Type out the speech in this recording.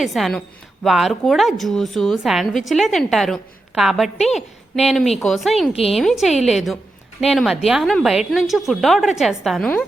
చేశాను. వారు కూడా జ్యూసు, శాండ్విచ్లే తింటారు. కాబట్టి నేను మీకోసం ఇంకేమీ చేయలేదు. నేను మధ్యాహ్నం బయట నుంచి ఫుడ్ ఆర్డర్ చేస్తాను.